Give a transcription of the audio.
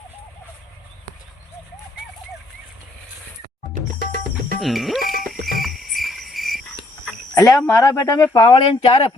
અલ્યા મારા બેટા, મેં પાવળિયાને ચારે.